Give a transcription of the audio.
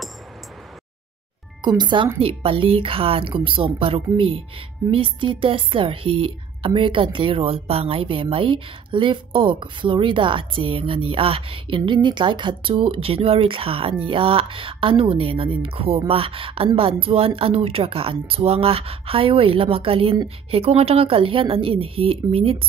Kum 24 khan kum 16 mi Misty Tesler hi American tleirawl pangai ve mai Live Oak, Florida a cheng a ni a. Inrinni tlai khat chu January thla a ni a, a nu nen an inkhawm a, an ban chuan a nu truck ah an chuang a, highway lama kalin he kawng atanga kal hian an in hi minute.